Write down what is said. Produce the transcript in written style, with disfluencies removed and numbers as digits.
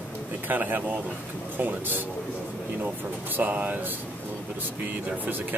They kind of have all the components, you know, from size, a little bit of speed, their physicality.